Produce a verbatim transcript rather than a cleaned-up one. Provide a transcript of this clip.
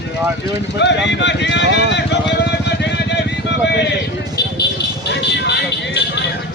આ લેવાની બધી આમને. કેટલા પૈસા?